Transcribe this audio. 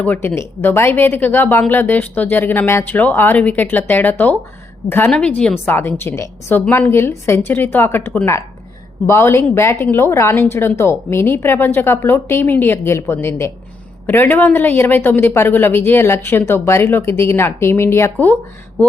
కొట్టింది. దుబాయ్ వేదికగా బంగ్లాదేశ్తో జరిగిన మ్యాచ్లో 6 వికెట్ల తేడాతో ఘన విజయం సాధించింది. శుభ్మన్ గిల్ సెంచరీతో ఆకట్టుకున్నాడు. బౌలింగ్, బ్యాటింగ్లో రాణించడంతో మినీ ప్రపంచ కప్లో టీమిండియా గెలుపొందింది. 229 పరుగుల విజయ లక్ష్యంతో బరిలోకి దిగిన టీమిండియాకు